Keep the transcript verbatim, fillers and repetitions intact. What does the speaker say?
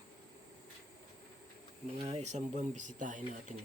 Mga isang buwan bisitahin natin.